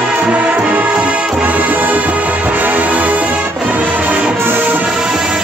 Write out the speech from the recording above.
(no speech)